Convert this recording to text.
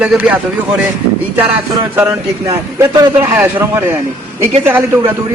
লগে বেয়াদবি করে, ইতার আচরণ আচরণ ঠিক না, এত এত হায়া শরম করে আনি। এই গেছে খালি দৌড়াদৌড়ি।